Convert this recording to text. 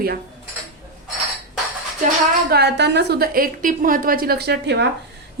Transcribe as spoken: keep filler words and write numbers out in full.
चहा गाळताना सुद्धा एक टीप महत्त्वाची लक्षात ठेवा.